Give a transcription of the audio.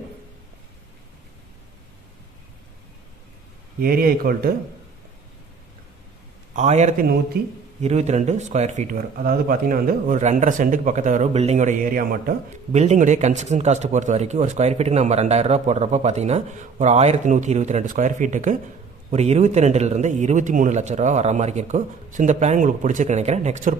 Area equal to 1122 square feet வரும். அதாவது பார்த்தீங்கன்னா வந்து ஒரு 2.5 சென்ட்டுக்கு பக்கத்தில் வரும் பில்டிங்கோட ஏரியா மட்டும். பில்டிங்கோடைய கன்ஸ்ட்ரக்ஷன் காஸ்ட் பொறுத்த வரைக்கும் ஒரு ஸ்கொயர் ஃபீட்டுக்கு நம்ம 2000 ரூபா போடுறப்ப பார்த்தீங்கன்னா ஒரு 1122 ஸ்கொயர் ஃபீட்டுக்கு ஒரு 22லேருந்து 23 லட்ச ரூபா வர மாதிரி இருக்கும். ஸோ இந்த பிளான் உங்களுக்கு பிடிச்சிருக்குன்னு நினைக்கிறேன். நெக்ஸ்ட் ஒரு